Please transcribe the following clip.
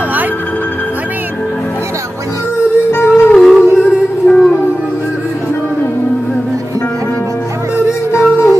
I mean, you know, when you... Let it go, let it go, let it go, let it go, let it go.